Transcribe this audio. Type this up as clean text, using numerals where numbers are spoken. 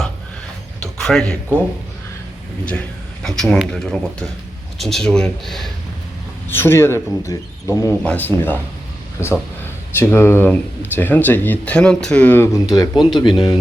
또 crack이 있고 여기 이제 방충망들 이런 것들 전체적으로 수리해야 될 부분들이 너무 많습니다. 그래서 지금 이제 현재 이 tenant 분들의 본드비는